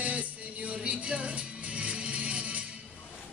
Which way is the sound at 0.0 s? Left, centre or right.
Right.